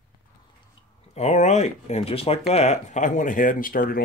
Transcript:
All right, and just like that, I went ahead and started